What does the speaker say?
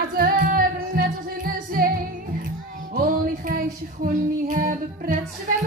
Water, net als in de zee. Ollie, Gijsje, Gonnie hebben pret, zwemmen.